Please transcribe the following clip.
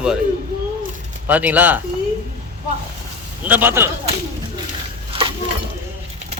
பாரு, பார்த்தீங்களா இந்த பாத்திரம்.